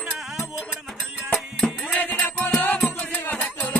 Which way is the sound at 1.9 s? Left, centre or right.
Left.